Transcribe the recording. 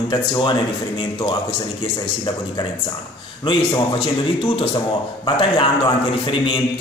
Documentazione in riferimento a questa richiesta del sindaco di Calenzano. Noi stiamo facendo di tutto, stiamo battagliando anche in riferimento.